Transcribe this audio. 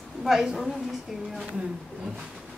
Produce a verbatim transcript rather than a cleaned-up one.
But it's only this area. Mm.